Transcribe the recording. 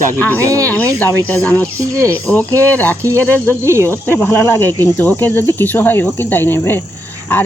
আমি দাবিটা জানাচ্ছি যে ওকে রাখিয়ে যদি ওতে ভালো লাগে, কিন্তু ওকে যদি কিছু হয় ও কি দায় নেবে? আর।